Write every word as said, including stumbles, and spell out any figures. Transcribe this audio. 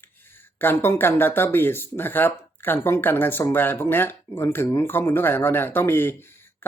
การป้องกัน Data Breach นะครับ การป้องกัน ransomware พวกนี้รวมถึงข้อมูลทุกอย่างของเราเนี่ยต้องมี